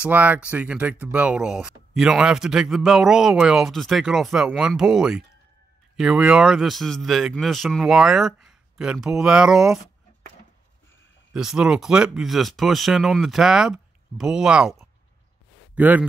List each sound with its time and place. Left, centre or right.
0.0 s speech: centre
11.3 s speech: centre